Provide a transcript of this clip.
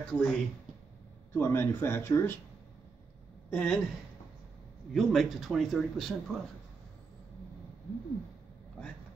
Directly to our manufacturers, and you'll make the 20-30% profit. Right?